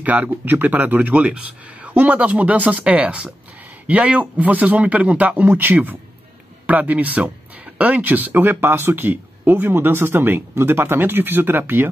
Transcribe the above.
Cargo de preparador de goleiros. Uma das mudanças é essa. E aí vocês vão me perguntar o motivo para a demissão. Antes, eu repasso que houve mudanças também no departamento de fisioterapia.